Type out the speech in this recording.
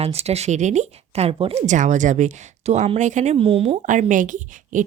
লাঞ্চটা সেরে নিই, তারপরে যাওয়া যাবে। তো আমরা এখানে মোমো আর ম্যাগি।